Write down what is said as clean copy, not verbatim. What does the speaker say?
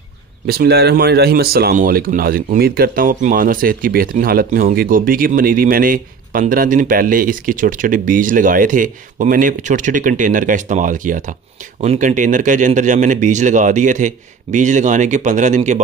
बिस्मिल्लाहिर्रहमानिर्रहीम। अस्सलाम वालेकुम नाज़रीन, उम्मीद करता हूँ अपनी मान और सेहत की बेहतरीन हालत में होंगे। गोभी की पनीरी मैंने 15 दिन पहले इसके छोटे छोटे बीज लगाए थे, वो मैंने छोटे छोटे कंटेनर का इस्तेमाल किया था। उन कंटेनर के अंदर जब मैंने बीज लगा दिए थे, बीज लगाने के 15 दिन के।